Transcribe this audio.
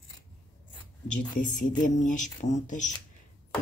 De tecido e as minhas pontas.